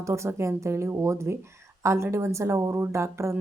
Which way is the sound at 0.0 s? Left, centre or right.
Right.